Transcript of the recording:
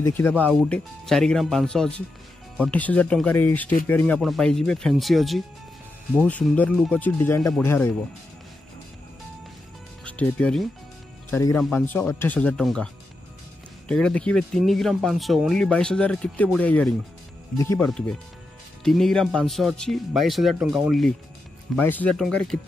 ଦେଖିଦେବା ଆଉ ଗୋଟେ 4 ଗ୍ରାମ 500 ଅଛି। 28,000 ଟଙ୍କାରେ ଏଇ ଷ୍ଟେପ୍ ଇୟରିଂ ଆପଣ ପାଇଯିବେ। ଫ୍ୟାନ୍ସି ଅଛି, ବହୁତ ସୁନ୍ଦର ଲୁକ୍ ଅଛି, ଡିଜାଇନଟା ବଢ଼ିଆ ରହିବ। ଷ୍ଟେପ୍ ଇୟରିଂ 4 ଗ୍ରାମ 500, 28,000 ଟଙ୍କା। ତ ଏଇଟା ଦେଖିବେ 3 ଗ୍ରାମ 500, ଓନ୍ଲି 22,000। କେତେ ବଢ଼ିଆ ଇୟରିଂ ଦେଖିପାରୁଥିବେ। 3 ଗ୍ରାମ 500 ଅଛି, 22,000 ଟଙ୍କା, ଓନ୍ଲି 22,000 ଟଙ୍କାରେ କେତେ।